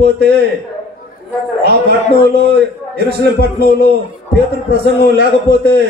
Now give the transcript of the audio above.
పోతే ఆ పట్టణంలో, యెరూషలేము పట్టణంలో పేతురు ప్రసంగం లేకపోతే.